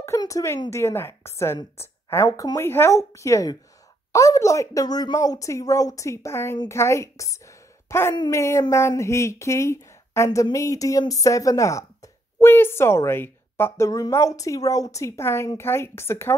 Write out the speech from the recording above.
Welcome to Indian Accent. How can we help you? I would like the Rumalti Rolti pancakes, Panmir Manhiki, and a medium 7-Up. We're sorry, but the Rumalti Rolti pancakes are currently